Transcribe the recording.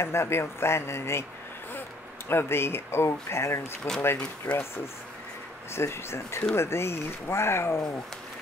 Have not been able to find any of the old patterns with ladies' dresses. So she sent two of these. Wow.